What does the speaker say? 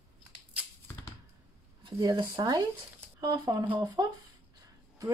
For the other side, half on, half off.